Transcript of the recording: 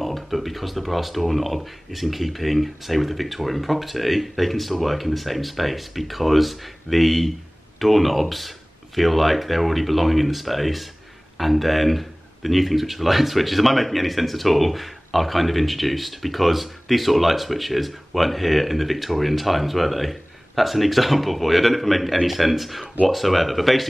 But because the brass doorknob is in keeping, say, with the Victorian property, they can still work in the same space because the doorknobs feel like they're already belonging in the space, and then the new things, which are the light switches, am I making any sense at all, are kind of introduced because these sort of light switches weren't here in the Victorian times, were they? That's an example for you. I don't know if I'm making any sense whatsoever, but basically